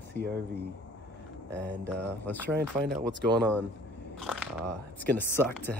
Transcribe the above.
CRV, and let's try and find out what's going on. It's gonna suck to